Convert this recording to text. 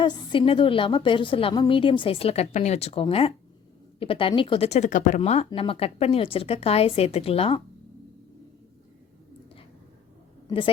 சின்னதும் இல்லாமல் பெருசும் இல்லாமல் மீடியம் சைஸில் கட் பண்ணி வச்சுக்கோங்க. இப்போ தண்ணி கொதிச்சதுக்கப்புறமா நம்ம கட் பண்ணி வச்சுருக்க காயை சேர்த்துக்கலாம். இந்த